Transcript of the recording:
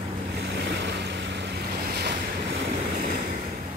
(no speech)